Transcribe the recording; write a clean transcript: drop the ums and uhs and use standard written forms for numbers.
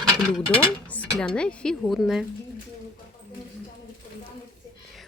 Блюдо скляне фігурне.